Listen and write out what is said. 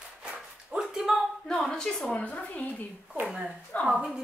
Ultimo? No, non ci sono, sono finiti. Come? No. Ma quindi